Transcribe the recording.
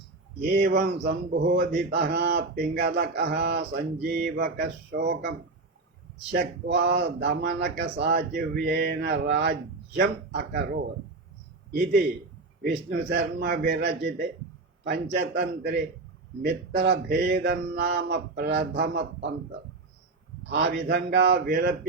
ఏవం సంబోధితః పింగళకః సంజీవక శోకం త్యక్త్వా దమనక సాచివ్యేన రాజ్యం అకరోత్. ఇది విష్ణుశర్మ విరచితే పంచతంత్రే మిత్రభేదం నామ ప్రథమ తంత్రం. ఆ విధంగా.